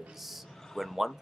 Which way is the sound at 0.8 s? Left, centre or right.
Centre.